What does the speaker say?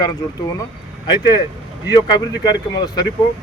చుడుతూ ఉన్నాం. అయితే ఈ యొక్క అభివృద్ధి కార్యక్రమాలు సరిపో.